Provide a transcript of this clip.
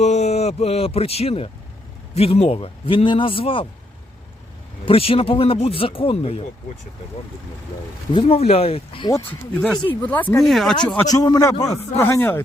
Причини відмови він не назвав. Причина повинна бути законною. Ви клопочете, вам відмовляють. Відмовляють. От іде. Відійдіть, будь ласка, від Ні, а чого ви мене транспортного проганяєте?